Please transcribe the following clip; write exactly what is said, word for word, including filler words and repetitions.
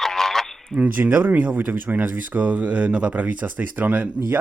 Dzień dobry, Michał Wójtowicz, moje nazwisko, e, Nowa Prawica z tej strony. Ja